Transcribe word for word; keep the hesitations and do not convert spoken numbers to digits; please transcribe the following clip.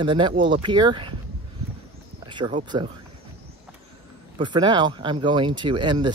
And the net will appear. I sure hope so. But for now, I'm going to end this.